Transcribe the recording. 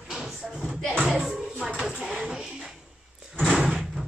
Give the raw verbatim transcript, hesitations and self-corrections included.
That has my cocaine in it.